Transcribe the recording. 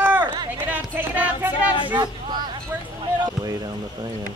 Take it up, take it up, take it up. Shoot. Way down the thing. And